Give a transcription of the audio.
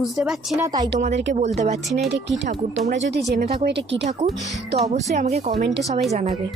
বুঝতে পারছি না, তাই তোমাদেরকে বলতে পারছি না এটা কী ঠাকুর। তোমরা যদি জেনে থাকো এটা কী ঠাকুর, তো অবশ্যই আমাকে কমেন্টে সবাই জানাবে।